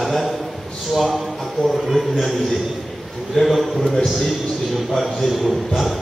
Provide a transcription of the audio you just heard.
Soit encore redynamisée. Je voudrais donc vous remercier puisque je ne vais pas abuser de votre temps.